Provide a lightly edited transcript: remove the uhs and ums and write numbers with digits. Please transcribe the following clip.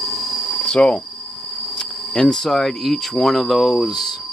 So, inside each one of those